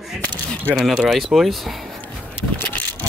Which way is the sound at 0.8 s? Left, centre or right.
Centre.